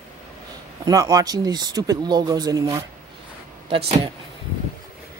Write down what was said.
I'm not watching these stupid logos anymore. That's it.